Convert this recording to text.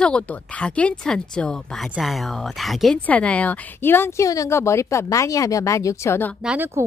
저것도 다 괜찮죠? 맞아요. 다 괜찮아요. 이왕 키우는 거 머리밥 많이 하면 16,000원. 나는.